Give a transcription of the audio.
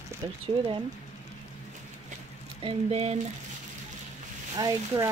So there's two of them. And then I